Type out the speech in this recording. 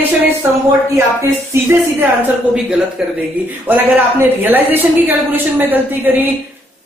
Is somewhat कि आपके सीधे सीधे आंसर को भी गलत कर देगी, और अगर आपने रियलाइजेशन की कैलकुलेशन में गलती करी।